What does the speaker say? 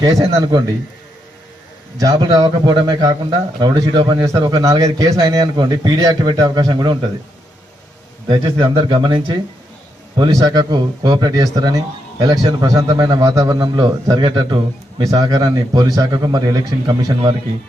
Case అయింది అనుకోండి, జాబులు రావకపోవడమే కాకుండా rowdy sheet open చేస్తారు. ఒక 4-5 కేసులు అయినాయి అనుకోండి, పీడీ యాక్ట్ పెట్టే అవకాశం కూడా ఉంటుంది. దయచేసి అందరు గమనించి పోలీస్ శాఖకు కోఆపరేట్ చేస్తారని, ఎలక్షన్ ప్రశాంతమైన వాతావరణంలో జరిగేటట్టు మీ సహకారాన్ని పోలీస్ శాఖకు మరియు ఎలక్షన్ కమిషన్ వారికి.